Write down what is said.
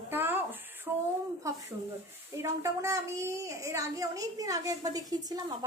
অসম্ভব সুন্দর। এই রংটা মনে হয় আমি এর আগে অনেক দিন আগে একবার দেখিয়েছিলাম, আবার।